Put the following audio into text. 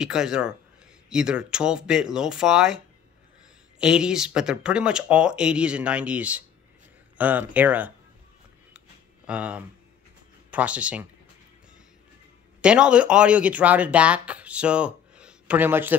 Because they're either 12-bit lo-fi, 80s, but they're pretty much all 80s and 90s era processing. Then all the audio gets routed back, so pretty much the